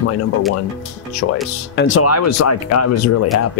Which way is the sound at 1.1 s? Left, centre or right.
Left.